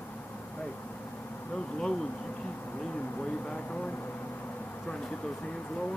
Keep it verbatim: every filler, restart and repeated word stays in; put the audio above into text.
Hey, those low ones you keep leaning way back on, trying to get those hands lower.